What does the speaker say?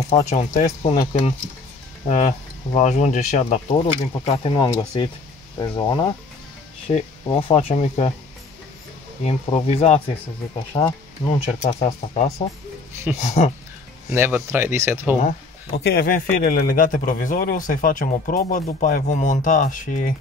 Face un test până când va ajunge și adaptorul. Din păcate nu am găsit pe zonă și vom face o mică improvizație, să zic așa. Nu încercați asta acasă. Never try this at home. Da? Ok, avem firele legate provizoriu, să-i facem o probă, după aia vom monta și